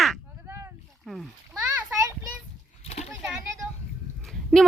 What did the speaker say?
ಮಾ, side please, जाने दो. ನೀವು.